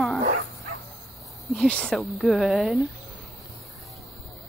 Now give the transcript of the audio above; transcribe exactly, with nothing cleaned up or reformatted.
You're so good.